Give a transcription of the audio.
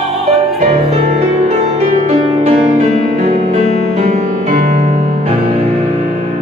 (no speech)